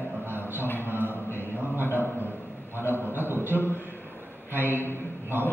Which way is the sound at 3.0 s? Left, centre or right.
Right.